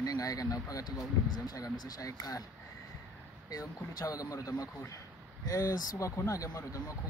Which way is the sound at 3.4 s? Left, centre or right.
Left.